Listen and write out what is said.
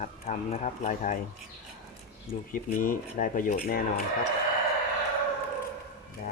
หัดทำนะครับลายไทย ดูคลิปนี้ได้ประโยชน์แน่นอนครับ